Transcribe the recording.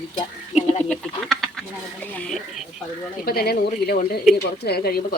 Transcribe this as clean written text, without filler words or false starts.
ഞങ്ങളുടെ അനിയത്തിക്ക്. ഇപ്പം തന്നെ 100 കിലോ ഉണ്ട്. ഇനി കുറച്ച് നേരം കഴിയുമ്പോൾ.